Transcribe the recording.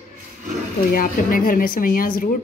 तो ये आप अपने घर में सेवइयाँ ज़रूर।